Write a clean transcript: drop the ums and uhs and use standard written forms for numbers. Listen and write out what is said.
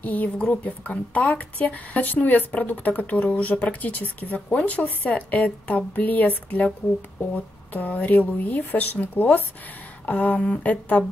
И в группе ВКонтакте. Начну я с продукта, который уже практически закончился. Это блеск для губ от Relouis Fashion Gloss. Это